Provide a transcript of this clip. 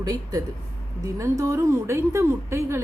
உடைத்தது. தினந்தோறும் உடைந்த முட்டைகளை.